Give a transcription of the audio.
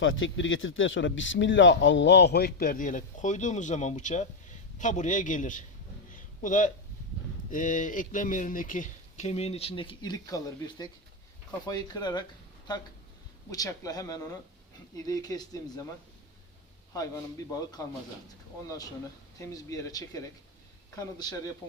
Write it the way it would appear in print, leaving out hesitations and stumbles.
Tekbiri getirdikten sonra Bismillah Allahu Ekber diyerek koyduğumuz zaman bıçağı ta buraya gelir. Bu da eklem yerindeki kemiğin içindeki ilik kalır bir tek. Kafayı kırarak tak bıçakla hemen onu iliği kestiğimiz zaman hayvanın bir bağı kalmaz artık. Ondan sonra temiz bir yere çekerek kanı dışarıya.